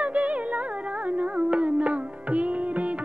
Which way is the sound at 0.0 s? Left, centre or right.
Right.